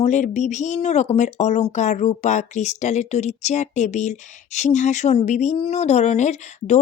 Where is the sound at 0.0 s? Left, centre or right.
Left.